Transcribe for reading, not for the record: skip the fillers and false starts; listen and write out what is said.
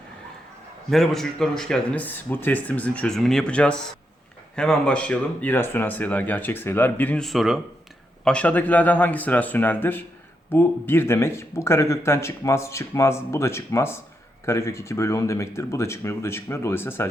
Merhaba çocuklar, hoş geldiniz. Bu testimizin çözümünü yapacağız. Hemen başlayalım. İrrasyonel sayılar, gerçek sayılar. Birinci soru. Aşağıdakilerden hangisi rasyoneldir? Bu 1 demek. Bu karekökten çıkmaz, çıkmaz, bu da çıkmaz. Karekök 2 bölü 10 demektir. Bu da çıkmıyor, bu da çıkmıyor. Dolayısıyla sadece